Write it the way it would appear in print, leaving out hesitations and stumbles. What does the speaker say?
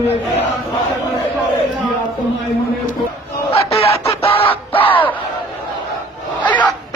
দিয়েছে তার রক্ত। এই রক্ত।